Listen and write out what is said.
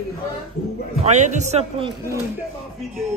Are you disappointed?